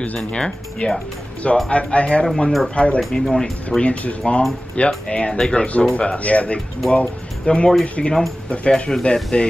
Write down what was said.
In here. Yeah. So I had them when they were probably like maybe only 3 inches long. Yep. And they grow so fast. Yeah. The more you feed them, the faster that they.